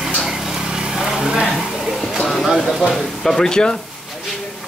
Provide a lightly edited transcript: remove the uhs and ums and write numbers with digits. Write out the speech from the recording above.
Paprika?